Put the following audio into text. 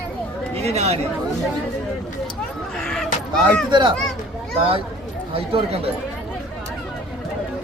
ഇനി ഞാന് താഴ്ത്തി തരാം. ഹൈറ്റ് കൊടുക്കണ്ടേ?